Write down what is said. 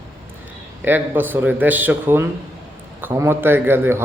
এক বছরে 150 খুন, ক্ষমতায় গেলে।